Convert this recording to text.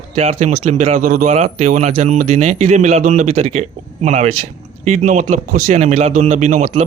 ત્યારથી મુસ્લિમ બિરાદરો દ્વારા તેઓના જન્મદિને ઈદે મિલાદુન્નબી તરીકે મનાવે છે. ઈદનો મતલબ ખુશી અને મિલાદુન્નબીનો મતલબ.